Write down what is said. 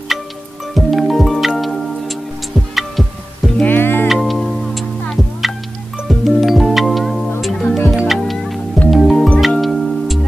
Ayan. Pauwi na kami.